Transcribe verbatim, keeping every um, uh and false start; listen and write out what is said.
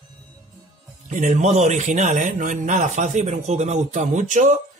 En el modo original, ¿eh? No es nada fácil, pero es un juego que me ha gustado mucho.